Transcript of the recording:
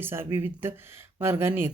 विविध मार्गांनी.